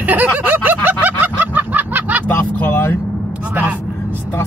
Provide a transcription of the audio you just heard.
Stuff 过来，stuff。